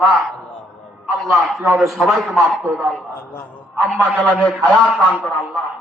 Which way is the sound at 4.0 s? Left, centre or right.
Centre.